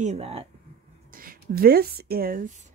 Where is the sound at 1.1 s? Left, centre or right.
Right.